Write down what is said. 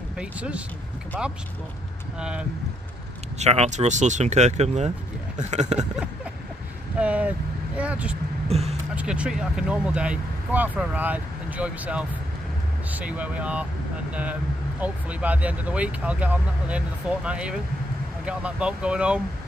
Pizzas and kebabs, but shout out to Rustlers from Kirkham there. Yeah. Yeah, I'm just gonna treat it like a normal day. Go out for a ride, enjoy myself, see where we are, and hopefully by the end of the week I'll get on that, at the end of the fortnight even, I'll get on that boat going home.